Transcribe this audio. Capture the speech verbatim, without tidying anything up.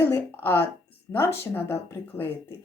А нам ще треба приклеїти.